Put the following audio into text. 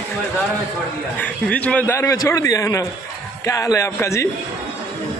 में छोड़ दिया। बीच मझधार में छोड़ दिया है ना। क्या हाल है आपका जी?